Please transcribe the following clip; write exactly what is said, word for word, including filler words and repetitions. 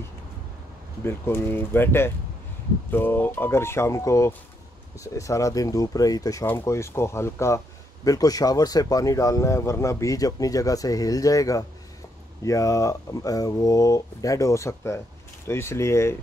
बिल्कुल वेट है। तो अगर शाम को सारा दिन धूप रही तो शाम को इसको हल्का बिल्कुल शावर से पानी डालना है, वरना बीज अपनी जगह से हिल जाएगा या वो डेड हो सकता है। तो इसलिए।